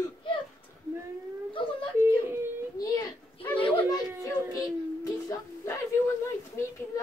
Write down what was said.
Yeah. No one likes you. Yeah. Everyone likes you, pizza. Not everyone likes me, pizza.